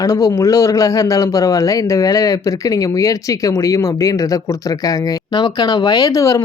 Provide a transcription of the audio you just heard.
அனுபவம் உள்ளவர்களாக இருந்தாலும் பரவாயில்ல, இந்த வேலைவாய்ப்பிற்கு நீங்கள் முயற்சிக்க முடியும் அப்படின்றத கொடுத்துருக்காங்க. நமக்கான வயது வரம்பு.